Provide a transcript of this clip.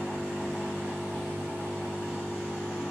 (no speech)